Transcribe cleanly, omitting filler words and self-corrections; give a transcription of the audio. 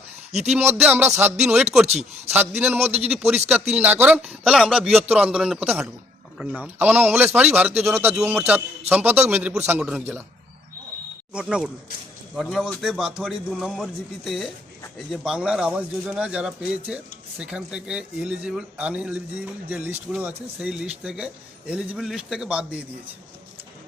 ইতিমধ্যে আমরা 7 দিন ওয়েট করছি। 7 দিনের মধ্যে যদি পরিষ্কার তিনি না করেন, তাহলে আমরা বৃহত্তর আন্দোলনের পথে হাঁটব। আপনার নাম? আমার নাম অমলেশ পাড়ি, ভারতীয় জনতা যুব মোর্চার সম্পাদক, মেদিনীপুর সাংগঠনিক জেলা। ঘটনা ঘটল? ঘটনা বলতে বাথুয়ারি 2 নম্বর জিপিতে এই যে বাংলার আবাস যোজনা যারা পেয়েছে, সেখান থেকে এলিজিবল আনএলিজিবল যে লিস্টগুলো আছে, সেই লিস্ট থেকে এলিজিবল লিস্ট থেকে বাদ দিয়ে দিয়েছে।